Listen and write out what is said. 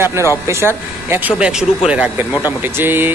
আপনার of pressure 100 বা 100-র উপরে রাখবেন মোটামুটি। যে